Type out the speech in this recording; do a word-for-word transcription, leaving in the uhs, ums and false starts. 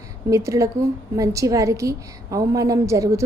మిత్రులకు, మంచివారికి అవమానం జరుగుతూ.